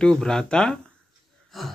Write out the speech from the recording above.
To Brata.